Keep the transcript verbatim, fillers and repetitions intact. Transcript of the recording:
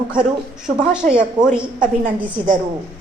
ಪ್ರಮುಖರು ಶುಭಾಶಯ ಕೋರಿ ಅಭಿನಂದಿಸಿದರು.